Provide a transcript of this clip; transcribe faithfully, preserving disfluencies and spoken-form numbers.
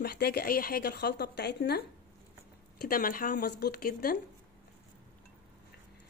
محتاجة اي حاجة. الخلطة بتاعتنا كده ملحها مظبوط جدا.